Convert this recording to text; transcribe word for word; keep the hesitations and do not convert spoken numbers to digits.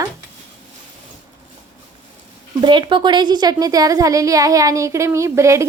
Bread पकोड्याची चटणी तयार झालेली आहे आणि इकडे मी ब्रेड.